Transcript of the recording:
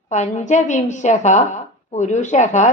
പഞ്ചവിംശഃ പുരുഷഃ.